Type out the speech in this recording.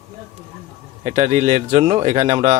এটা রিলের জন্য এখানে আমরা।